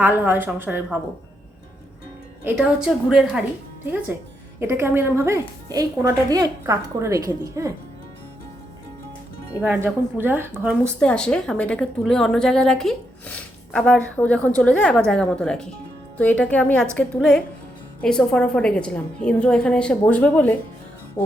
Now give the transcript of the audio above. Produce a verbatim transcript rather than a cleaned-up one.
হাল হয় সংসারের, ভাবো। এটা হচ্ছে গুড়ের হাঁড়ি, ঠিক আছে? এটাকে আমি এরমভাবে এই কোনাটা দিয়ে কাত করে রেখে দিই। হ্যাঁ, এবার যখন পূজা ঘর মুছতে আসে আমি এটাকে তুলে অন্য জায়গায় রাখি, আবার ও যখন চলে যায় আবার জায়গা মতো রাখি। তো এটাকে আমি আজকে তুলে এই সোফার ওপর রেখেছিলাম, ইন্দ্র এখানে এসে বসবে বলে। ও।